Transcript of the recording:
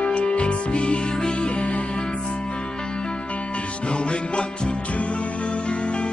Experience is knowing what to do.